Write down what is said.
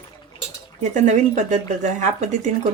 ही आता नवीन पद्धत बघा, ह्या पद्धतीने करून.